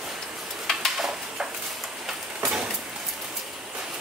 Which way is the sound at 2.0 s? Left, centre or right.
Centre.